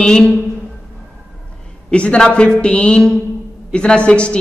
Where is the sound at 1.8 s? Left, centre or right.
Centre.